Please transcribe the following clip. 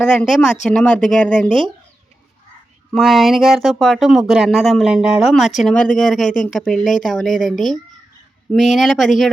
అంటే మా చిన్న మరిది గారిదండి. మా ఆయన గారితో పాటు ముగ్గురు అన్నదమ్ములండి వాళ్ళు. మా చిన్న మరిది గారికి అయితే ఇంకా పెళ్ళి అయితే అవ్వలేదండి. మే నెల 17.